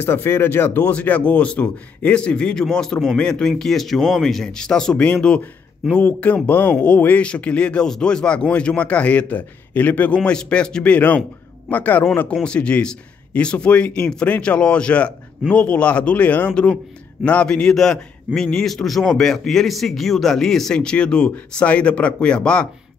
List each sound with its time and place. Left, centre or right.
0.0 s speech: left
0.9 s a man's voice: left
12.4 s a man's voice: centre